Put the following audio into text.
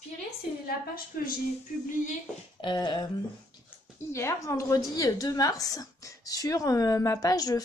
C'est la page que j'ai publiée hier, vendredi 2 mars, sur ma page.